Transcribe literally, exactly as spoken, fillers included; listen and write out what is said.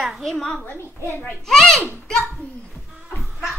Hey, Mom, let me in right Hey! Go!